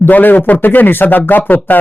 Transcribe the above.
দলের ওপর থেকে নিষেধাজ্ঞা প্রত্যাহার।